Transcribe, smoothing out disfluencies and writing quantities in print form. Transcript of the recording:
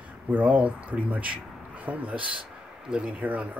We're all pretty much homeless living here on